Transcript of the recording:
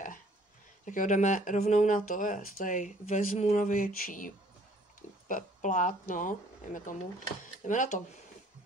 Tak jo, jdeme rovnou na to, já si tady vezmu na větší plátno, dejme tomu, jdeme na to.